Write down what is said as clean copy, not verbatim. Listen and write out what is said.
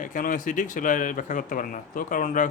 কেন অ্যাসিডিক সেটা ব্যাখ্যা করতে পারে না। তো কার্বন।